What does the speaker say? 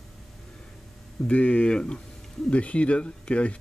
De heater, que ahí.